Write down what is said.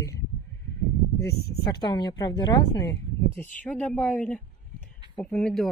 Здесь сорта у меня, правда, разные. Вот здесь еще добавили. У помидор.